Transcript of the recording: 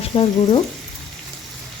মশলার গুঁড়ো।